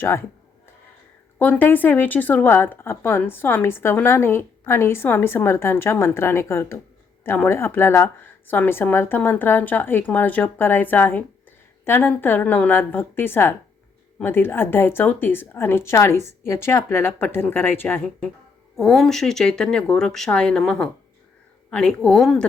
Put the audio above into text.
आहे. कोणत्याही सेवेची सुरुवात आपण स्वामी स्तवनाने आणि स्वामी समर्थांच्या मंत्राने करतो. त्यामुळे आपल्याला स्वामी समर्थ मंत्रांचा एक माळ जप करायचा आहे. त्यानंतर नवनाथ भक्तिसार मधील अध्याय 34 आणि 40 याचे आपल्याला पठण करायचे आहे. ओम श्री चैतन्य गोरक्षाय नमः आणि ओम.